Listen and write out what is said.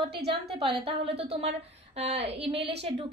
জানতে পারে, তাহলে তো তোমার ইমেইলে সে ঢুকে।